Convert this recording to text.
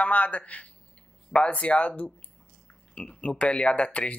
Camada, baseado no PLA da 3D.